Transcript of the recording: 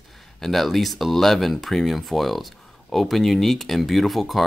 and at least 11 premium foils. Open unique and beautiful cards.